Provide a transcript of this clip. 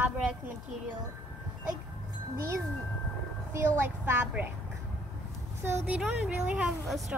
Fabric material. Like, these feel like fabric. So they don't really have a strong.